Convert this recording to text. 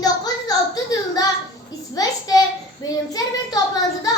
1930 yılında İsveç'te bilimsel bir toplantıda.